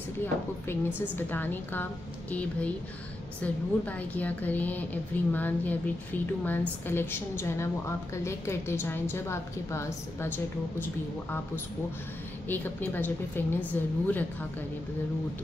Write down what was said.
Basically आपको fragrances बताने का कि भाई ज़रूर बाय किया करें एवरी मंथ या every 3-2 months collection जो है ना वो आप कलेक्ट करते जाएं। जब आपके पास बजट हो, कुछ भी हो, आप उसको एक अपने बजट में फ्रेगनेंस ज़रूर रखा करें, ज़रूर।